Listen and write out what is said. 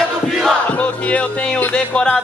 Falou que eu tenho decorado.